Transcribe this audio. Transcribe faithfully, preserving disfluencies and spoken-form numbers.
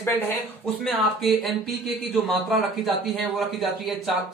Band है उसमें आपके एनपीके की जो मात्रा रखी जाती है वो रखी जाती है चार।